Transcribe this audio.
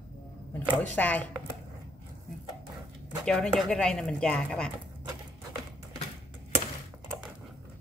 Mình khỏi xay. Mình cho nó vô cái rây này mình chà các bạn.